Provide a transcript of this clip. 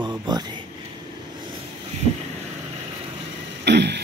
Buddy.